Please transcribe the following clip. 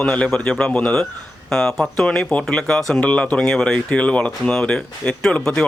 ഒന്നല്ലേ പരിചയപ്പെടാൻ പോകുന്നത്. 10 മണി, പോർട്ടുലക്ക, സെൻട്രല്ല തുടങ്ങിയ വെറൈറ്റികൾ വളർത്തുന്നവർ ഏറ്റവും എളുപ്പത്തിൽ.